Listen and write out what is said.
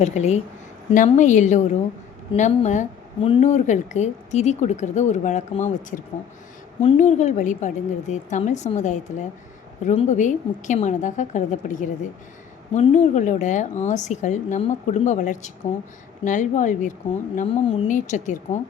நண்பர்களே, நம்ம எல்லோரும் நம்ம முன்னோர்களுக்கு திதி கொடுக்கறத ஒரு வழக்கமாக வச்சுருப்போம். முன்னோர்கள் வழிபாடுங்கிறது தமிழ் சமுதாயத்தில் ரொம்பவே முக்கியமானதாக கருதப்படுகிறது. முன்னோர்களோட ஆசிகள் நம்ம குடும்ப வளர்ச்சிக்கும் நல்வாழ்விற்கும் நம்ம முன்னேற்றத்திற்கும்.